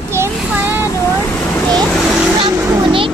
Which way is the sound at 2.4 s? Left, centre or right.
Right.